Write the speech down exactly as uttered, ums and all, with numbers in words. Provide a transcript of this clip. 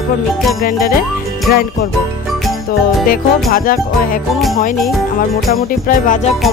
Mixer গ্রাইন্ডারে grind করব। তো দেখো ভাজা এখনও হয়নি, আমার মোটামুটি প্রায় ভাজা।